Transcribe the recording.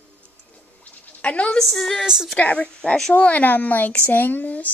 I know this isn't a subscriber special, and I'm like saying this.